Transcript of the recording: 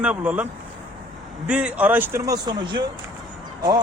Ne bulalım? Bir araştırma sonucu.